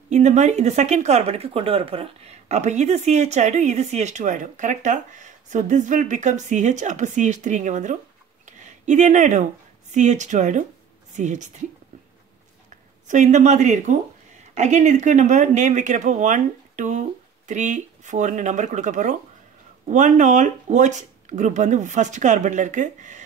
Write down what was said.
இந்த மாதிரி இந்த செகண்ட் கார்பனுக்கு கொண்டு வர போகிறேன். அப்போ இது சிஹெச் ஆகிடும், இது CH2 ஆகிடும், கரெக்டாக? So this will become CH. அப்போ CH3 இங்கே வந்துடும். இது என்ன ஆகிடும்? CH2 ஆகிடும், CH3. So இந்த மாதிரி இருக்கும். அகைன் இதுக்கு நம்ம நேம் வைக்கிறப்போ 1 2 3 4ன்னு நம்பர் கொடுக்க போகிறோம். 1 ஆல் OH குரூப் வந்து ஃபஸ்ட் கார்பனில் இருக்குது.